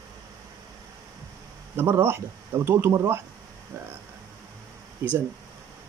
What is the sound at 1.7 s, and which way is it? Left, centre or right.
Speech, right.